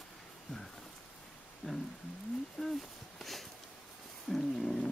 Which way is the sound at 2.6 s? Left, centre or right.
Centre.